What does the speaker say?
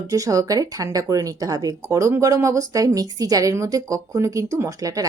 সহকারে ঠান্ডা করে নিতে হবে। গরম গরম অবস্থায় মিক্সি জারের মধ্যে কখনো কিন্তু মশলাটা